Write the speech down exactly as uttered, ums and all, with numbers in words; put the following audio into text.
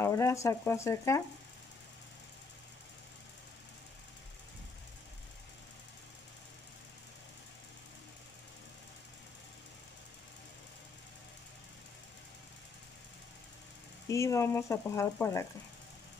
Ahora saco hacia acá. Y vamos a pasar para acá.